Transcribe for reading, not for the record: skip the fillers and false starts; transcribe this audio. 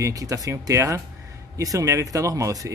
Aqui tá sem terra. Esse é um Mega que tá normal.